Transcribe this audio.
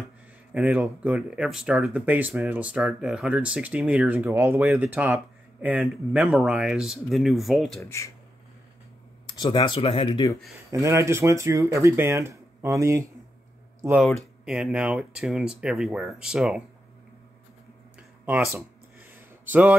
And it'll go to start at the basement. It'll start at 160 meters and go all the way to the top and memorize the new voltage. So that's what I had to do. And then I just went through every band on the load, and now it tunes everywhere. So awesome. So